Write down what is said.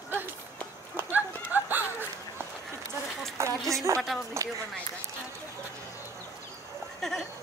पटावा video बनाएका।